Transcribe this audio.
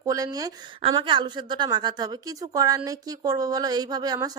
কোলে নিয়ে আমাকে আলু সেদ্ধটা মাখাতে হবে। কিছু করার নেই, কি করবো বলো, এইভাবে আমার।